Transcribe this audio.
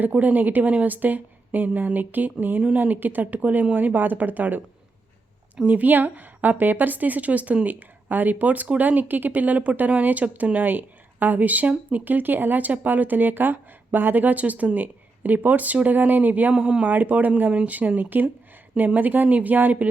కూడా నెగిటివ్ అని వస్తే నేను నా నిక్కి తట్టుకోలేము అని బాధపడతాడు. నివ్య ఆ పేపర్స్ తీసి చూస్తుంది. ఆ రిపోర్ట్స్ కూడా నిక్కీకి పిల్లలు పుట్టరు అనే చెప్తున్నాయి. ఆ విషయం నిఖిల్కి ఎలా చెప్పాలో తెలియక బాధగా చూస్తుంది. రిపోర్ట్స్ చూడగానే నివ్య మొహం మాడిపోవడం గమనించిన నిఖిల్ నెమ్మదిగా నివ్య అని.